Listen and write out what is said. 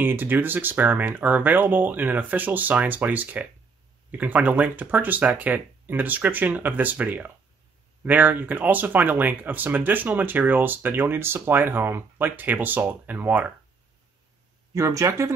Need to do this experiment are available in an official Science Buddies kit. You can find a link to purchase that kit in the description of this video. There, you can also find a link of some additional materials that you'll need to supply at home, like table salt and water. Your objective in